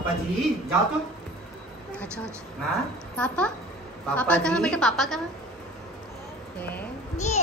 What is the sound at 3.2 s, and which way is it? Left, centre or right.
A woman's voice, centre.